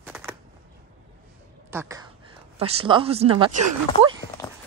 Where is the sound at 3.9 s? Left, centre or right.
Centre.